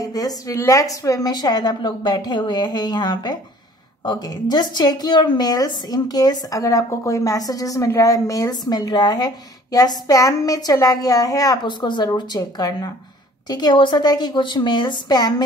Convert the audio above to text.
This relax वे में शायद आप लोग बैठे हुए हैं यहाँ पे। Okay, just check your mails in case अगर आपको कोई मैसेजेस मिल रहा है, मेल्स मिल रहा है या स्पैम में चला गया है, आप उसको जरूर चेक करना, ठीक है। हो सकता है कि कुछ मेल्स स्पैम में।